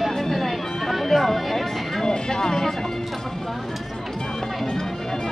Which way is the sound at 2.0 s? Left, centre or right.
Centre.